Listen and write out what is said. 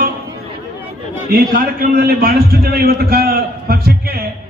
ಈ ಕಾರ್ಯಕ್ರಮದಲ್ಲಿ ಬಹಳಷ್ಟು ಜನ ಇವತ್ತು ಪಕ್ಷಕ್ಕೆ.